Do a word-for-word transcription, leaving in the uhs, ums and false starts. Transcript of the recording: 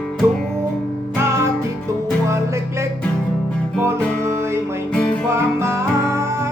ตุ๊กตาที่ตัวเล็กๆ ก็เลยไม่มีความหมาย